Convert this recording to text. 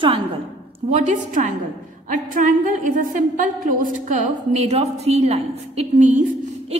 Triangle. What is triangle? A triangle is a simple closed curve made of three lines. It means